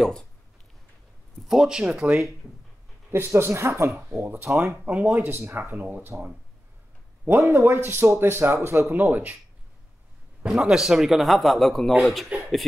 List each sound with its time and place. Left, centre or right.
0.0 s speech: centre
1.5 s speech: centre
3.1 s speech: right
4.8 s speech: centre
5.5 s speech: right
7.2 s speech: right
10.5 s a man's voice: centre